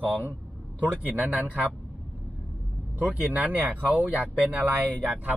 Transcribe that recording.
ของธุรกิจนั้นๆครับ ธุรกิจนั้นเนี่ยเขาอยากเป็นอะไรอยากทำ